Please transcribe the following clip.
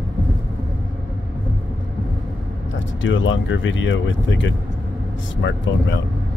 I have to do a longer video with a good smartphone mount.